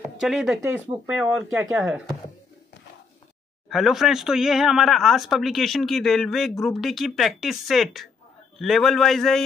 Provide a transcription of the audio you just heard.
चलिए देखते हैं इस बुक में और क्या क्या है। हेलो फ्रेंड्स, तो ये है हमारा आस पब्लिकेशन की railway group D की practice set, level wise है।